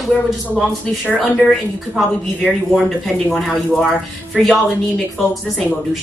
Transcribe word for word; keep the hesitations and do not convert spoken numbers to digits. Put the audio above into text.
Wear with just a long sleeve shirt under, and you could probably be very warm depending on how you are. For y'all anemic folks, this ain't gonna do shit.